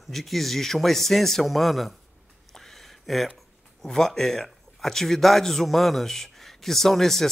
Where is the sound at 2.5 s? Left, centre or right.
Centre.